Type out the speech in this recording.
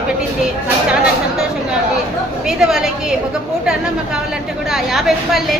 పెట్టింది. మాకు చాలా సంతోషంగా ఉంది. పేద వాళ్ళకి ఒక పూట అన్నం కావాలంటే కూడా 50 రూపాయలు.